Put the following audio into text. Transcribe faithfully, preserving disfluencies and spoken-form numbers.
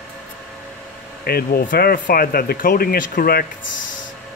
It will verify that the coding is correct.